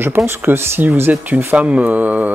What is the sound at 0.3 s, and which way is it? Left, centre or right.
Speech, right.